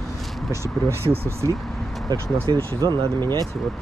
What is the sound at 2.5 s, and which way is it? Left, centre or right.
Speech, right.